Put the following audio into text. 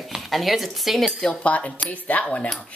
And here's the stainless steel pot, and taste that one now.